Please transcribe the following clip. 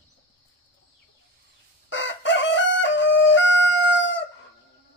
(no speech)